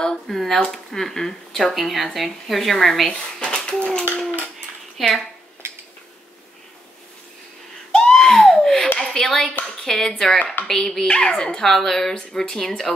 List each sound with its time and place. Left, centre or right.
0.0 s a woman's voice: centre
3.1 s speech: left
5.0 s a woman's voice: centre
7.9 s baby cry: centre
8.5 s a sound: centre
9.0 s speech: centre
11.1 s speech: left